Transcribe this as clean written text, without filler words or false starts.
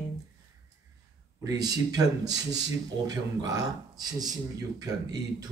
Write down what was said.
우리 시편 75편과 76편 이 두